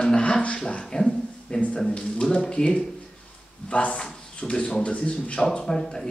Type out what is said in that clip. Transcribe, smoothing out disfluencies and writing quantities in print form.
Nachschlagen, wenn es dann in den Urlaub geht, was so besonders ist. Und schaut mal, da